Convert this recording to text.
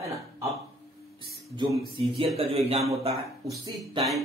है ना। अब जो सीजीएल का जो एग्जाम होता है उसी टाइम।